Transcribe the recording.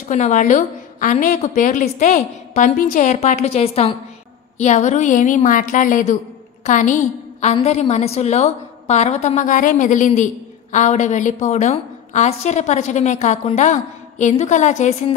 వాళ్ళు అన్నయ్యకు పేర్లిస్తే పంపించే ఏర్పాట్లు చేస్తాం. ఎవరూ ఏమీ మాట్లాడలేదు. కానీ అందరి మనసుల్లో పార్వతమ్మగారే మెదిలింది. ఆవిడ వెళ్ళిపోవడం ఆశ్చర్యపరచడమే కాకుండా ఎందుకలా చేసిందా?